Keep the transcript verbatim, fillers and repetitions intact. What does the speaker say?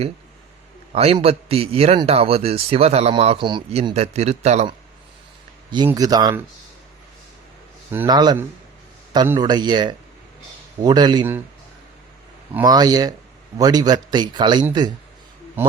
ஐம்பத்தி இரண்டாவது சிவதலமாகும் இந்த திருத்தலம். இங்குதான் நளன் தன்னுடைய உடலின் மாய வடிவத்தை களைந்து.